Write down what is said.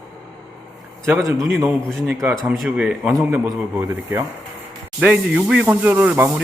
제가 지금 눈이 너무 부시니까 잠시 후에 완성된 모습을 보여드릴게요. 네, 이제 UV 건조를 마무리.